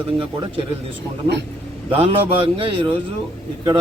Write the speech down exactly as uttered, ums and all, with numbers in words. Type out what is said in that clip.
విధంగా కూడా చర్యలు తీసుకుంటున్నాం. దానిలో భాగంగా ఈరోజు ఇక్కడ.